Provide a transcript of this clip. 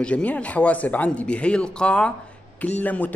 جميع الحواسب عندي بهي القاعة كلها.